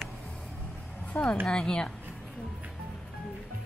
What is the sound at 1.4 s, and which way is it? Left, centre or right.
Speech, centre.